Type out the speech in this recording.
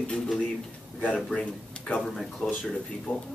Do believe we got to bring government closer to people.